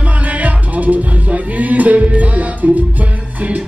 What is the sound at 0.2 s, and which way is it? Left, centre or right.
Music, right.